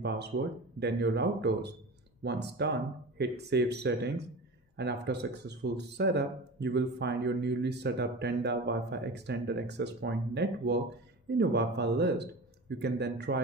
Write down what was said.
Password, then your routers. Once done, hit Save Settings, and after successful setup, you will find your newly set up Tenda Wi-Fi Extender Access Point network in your Wi-Fi list. You can then try